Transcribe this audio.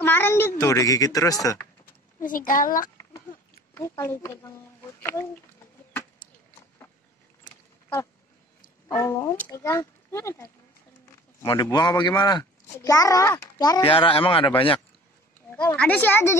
Kemarin dia tuh digigit terus tuh. Masih galak. Ini kalau dipegang bocor. Kalau pegang. Mau dibuang apa gimana? Piara, piara. Piara emang ada banyak? Ada sih, ada.